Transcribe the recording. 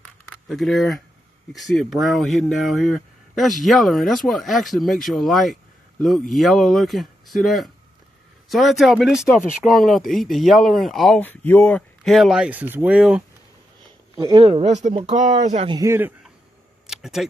Look at there. You can see it brown hidden down here. That's yellowing. That's what actually makes your light look yellow looking. See that? So that tells me this stuff is strong enough to eat the yellowing off your headlights as well. And any of the rest of my cars, I can hit it and take